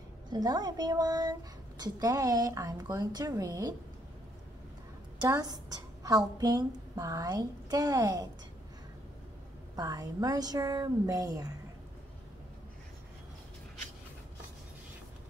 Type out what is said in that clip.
Hello everyone! Today I'm going to read Just Helping My Dad by Mercer Mayer.